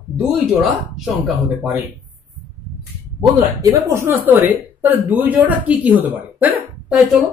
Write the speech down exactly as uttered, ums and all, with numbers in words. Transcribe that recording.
দুই জোড়া সংখ্যা হতে পারে। বন্ধুরা, এবার প্রশ্ন আসতে পারে তাহলে দুই জোড়াটা কি কি হতে পারে, তাই না? তাই চলো।